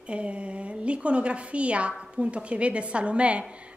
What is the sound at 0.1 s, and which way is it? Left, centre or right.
A woman's voice, right.